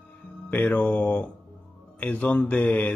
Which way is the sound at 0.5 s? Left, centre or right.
Centre.